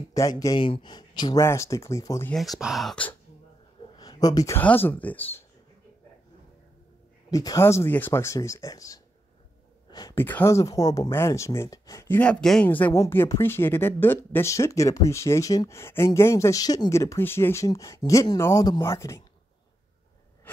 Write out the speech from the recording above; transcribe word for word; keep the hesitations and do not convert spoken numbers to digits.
That game drastically for the Xbox. But because of this, because of the Xbox Series S, because of horrible management, you have games that won't be appreciated that, that should get appreciation, and games that shouldn't get appreciation getting all the marketing.